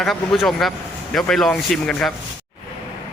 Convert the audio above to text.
ครับคุณผู้ชมครับ เดี๋ยวไปลองชิมกันครับ